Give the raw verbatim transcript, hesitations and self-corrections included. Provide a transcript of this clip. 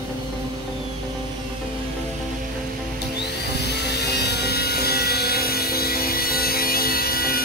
(no speech)